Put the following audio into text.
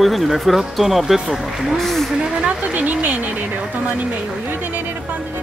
ういうふうにね、フラットなベッドになってます。うん、フラットで2名寝れる、大人2名余裕で寝れる感じ。